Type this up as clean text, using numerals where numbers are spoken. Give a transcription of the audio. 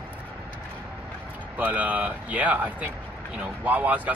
But yeah, I think, you know, Wawa's got